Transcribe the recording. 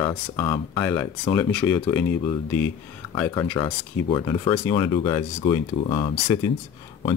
Highlight. So let me show you how to enable the high contrast keyboard. Now the first thing you want to do, guys, is go into settings. Once